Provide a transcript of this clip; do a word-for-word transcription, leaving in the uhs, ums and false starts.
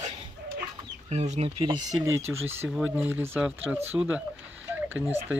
Нужно переселить уже сегодня или завтра отсюда. Наконец-то.